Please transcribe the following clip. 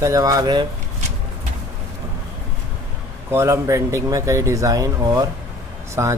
का जवाब है कोलम पेंटिंग में कई डिज़ाइन और।